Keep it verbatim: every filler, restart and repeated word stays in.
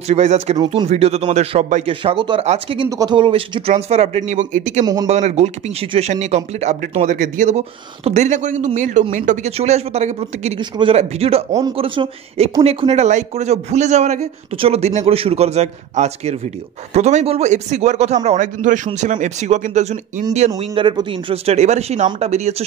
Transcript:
Revise আজকের নতুন ভিডিওতে তোমাদের সবাইকে স্বাগত। আর আজকে কিন্তু কথা বলবো বেশ কিছু ট্রান্সফার আপডেট নিয়ে এবং এটিকে মোহনবাগানের গোলকিপিং সিচুয়েশন নিয়ে কমপ্লিট আপডেট তোমাদেরকে দিয়ে দেবো। তো দেরি না করে কিন্তু মেন মেন টপিকে চলে আসবো। তার আগে প্রত্যেককে রিকোয়েস্ট করবো, যারা ভিডিওটা অন করেছো এক্ষুনি এক্ষুনি এটা লাইক করে যাও ভুলে যাওয়ার আগে। তো চলো দেরি না করে শুরু করা যাক আজকের ভিডিও। প্রথমেই বলবো এফসি গোয়ার কথা আমরা অনেকদিন ধরে শুনছিলাম। এফসি গোয়া কিন্তু একজন ইন্ডিয়ান উইঙ্গারের প্রতি ইন্টারেস্টেড। এবারে সেই নামটা বেরিয়েছে।